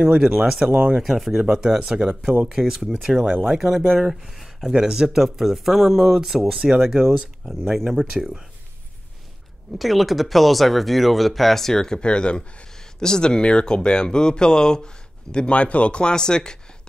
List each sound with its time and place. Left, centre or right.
0.2 s speech: centre
0.7 s speech: right
1.0 s speech: centre
1.4 s speech: right
3.3 s speech: right
3.5 s speech: centre
4.6 s speech: centre
5.2 s speech: centre
7.4 s speech: centre
8.1 s speech: centre
9.8 s speech: centre; by 12.6 s left
12.7 s speech: centre